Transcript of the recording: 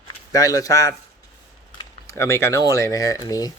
ได้รสชาติ อเมริกาโน่เลยนะฮะอันนี้